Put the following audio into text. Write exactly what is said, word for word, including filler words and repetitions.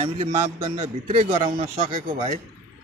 हामीले मापदण्डभित्रै गराउन सकेको भए।